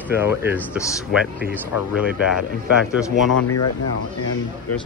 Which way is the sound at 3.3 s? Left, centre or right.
Left.